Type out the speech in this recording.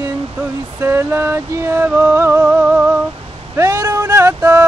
Viento y se la llevó, pero una tarde.